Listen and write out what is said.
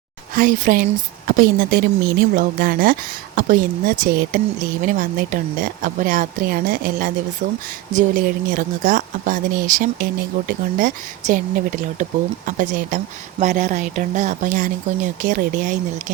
Hi friends, അപ്പോൾ ഇന്നത്തെ ഒരു മിനി വ്ളോഗാണ്. അപ്പോൾ ഇന്ന് ചേട്ടൻ ലീവിന് വന്നിട്ടുണ്ട്. അപ്പോൾ രാത്രിയാണ് എല്ലാ ദിവസവും ജോലി കഴിഞ്ഞ് ഇറങ്ങുക. അപ്പോൾ അതിനുശേഷം എന്നെ കൂട്ടിക്കൊണ്ട് ചേട്ടന്റെ വീട്ടിലോട്ട് പോവും. അപ്പോൾ ചേട്ടൻ വരാറായിട്ടുണ്ട്. അപ്പോൾ ഞാനും കുഞ്ഞൊക്കെ റെഡിയായി നിൽക്കുക.